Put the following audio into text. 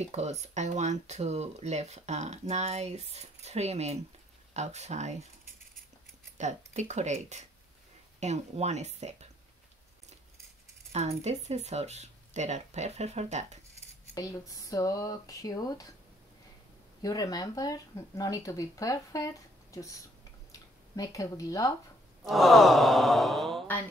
Because I want to leave a nice trimming outside that decorate in one step. And these scissors, they are perfect for that. It looks so cute. You remember, no need to be perfect, just make it with love. Aww. And